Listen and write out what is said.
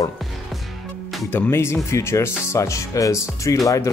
With amazing features such as 3 LiDAR